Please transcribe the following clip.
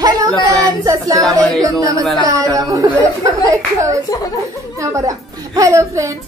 Hello friends, അസ്സലാമു അലൈക്കും, നമസ്കാരം. ഞാൻ പറയാം. Hello friends.